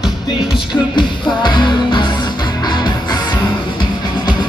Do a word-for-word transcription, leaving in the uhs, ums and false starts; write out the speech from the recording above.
Things could be fabulous.